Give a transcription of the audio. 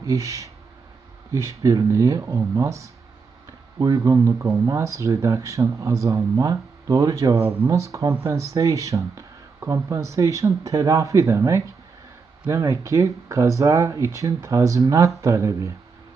İşbirliği olmaz. Uygunluk olmaz. Reduction azalma. Doğru cevabımız compensation. Compensation telafi demek. Demek ki kaza için tazminat talebi.